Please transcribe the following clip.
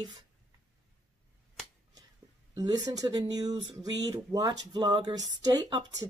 Listen to the news, read, watch vloggers, stay up to